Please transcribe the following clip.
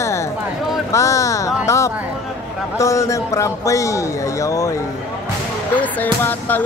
បាទ 10 ទល់នឹង 7 អាយយ គឺសេវាទៅ។